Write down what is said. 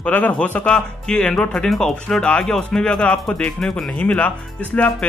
और अगर हो सका कि एंड्रॉइड 13 का ऑफिशियल आ गया, उसमें भी अगर आपको देखने को नहीं मिला, इसलिए आप